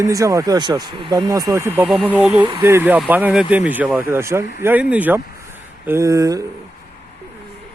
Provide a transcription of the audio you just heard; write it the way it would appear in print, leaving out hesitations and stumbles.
Yayınlayacağım arkadaşlar. Benden sonraki babamın oğlu değil ya, bana ne demeyeceğim arkadaşlar. Yayınlayacağım.